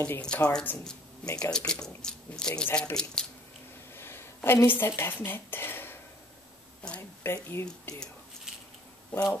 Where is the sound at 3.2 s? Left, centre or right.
Centre.